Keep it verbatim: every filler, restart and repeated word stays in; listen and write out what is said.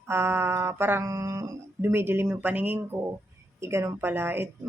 Ah, parang dumidilim yung paningin ko. Eh, ganun pala. It,